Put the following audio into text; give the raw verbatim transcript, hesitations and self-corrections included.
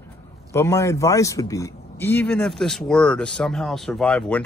But my advice would be, even if this were to somehow survive winter,